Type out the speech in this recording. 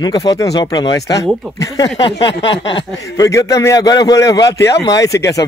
Nunca falta anzol pra nós, tá? Opa, com certeza. Porque eu também agora vou levar até a mais, você quer saber?